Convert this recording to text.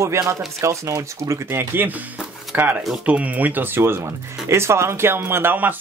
Vou ver a nota fiscal, senão eu descubro o que tem aqui. Cara, eu tô muito ansioso, mano. Eles falaram que iam mandar uma